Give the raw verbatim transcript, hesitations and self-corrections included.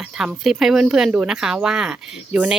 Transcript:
ทำคลิปให้เพื่อนๆดูนะคะว่าอยู่ใน